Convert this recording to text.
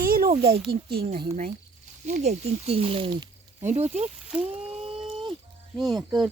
ลูกใหญ่จริงๆอ่ะเห็นไหม ลูกใหญ่จริง ๆ เลยไหนดูสินี่ นี่เกิด